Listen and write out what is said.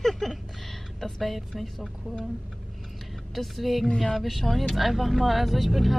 Das wäre jetzt nicht so cool. Deswegen, ja, wir schauen jetzt einfach mal. Also ich bin halt